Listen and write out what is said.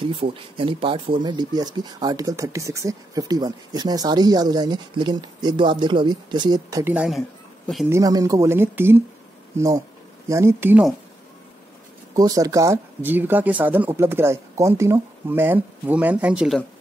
3, 4, यानी पार्ट 4 में DPSP article 36 से 51। इसमें सारे ही याद हो जाएंगे, लेकिन एक दो आप देख लो अभी। जैसे ये 39 है तो हिंदी में हम इनको बोलेंगे 3 9, यानी तीनों को सरकार जीविका के साधन उपलब्ध कराए। कौन तीनों? Man, women and children.